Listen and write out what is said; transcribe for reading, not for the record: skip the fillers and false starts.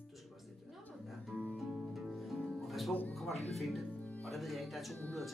Du skal bare slippe det. Ja. Og pas på, nu kommer der en lille finte. Og der ved jeg ikke, der er to muligheder.